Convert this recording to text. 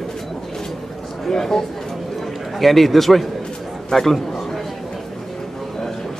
Beautiful. Andy, this way. Macklin.